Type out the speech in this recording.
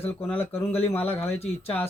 असेल, कोणाला करुंगली माला घालायची इच्छा.